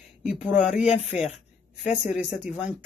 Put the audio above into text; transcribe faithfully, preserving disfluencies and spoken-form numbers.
Ils pourront rien faire. Faire ces recettes, ils vont.